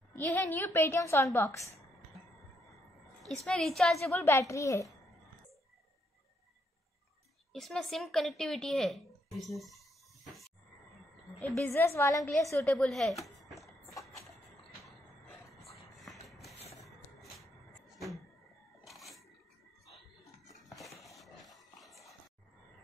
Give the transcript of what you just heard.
ये है new Paytm sound box. इसमें रिचार्जेबल बैटरी है। इसमें सिम कनेक्टिविटी है। ये बिजनेस वालों के लिए सूटेबल है।